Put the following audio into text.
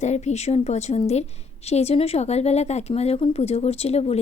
তার ভীষণ পছন্দের। সেই জন্য সকালবেলা কাকিমা যখন পুজো করছিল বলে।